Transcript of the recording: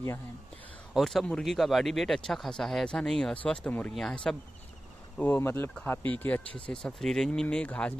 हैं और सब मुर्गी का बॉडी वेट अच्छा खासा है, ऐसा नहीं है, स्वस्थ मुर्गियाँ हैं सब। वो मतलब खा पी के अच्छे से सब फ्री रेंज में घास।